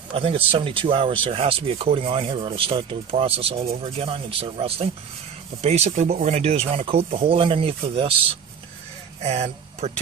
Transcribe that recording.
I think it's 72 hours. There has to be a coating on here or it'll start the process all over again on you and start rusting. But basically what we're going to do is we're going to coat the whole underneath of this and protect.